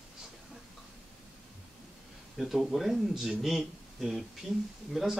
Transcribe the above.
オレンジに、ピン、紫。